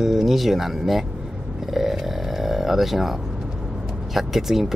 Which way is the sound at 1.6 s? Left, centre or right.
Centre.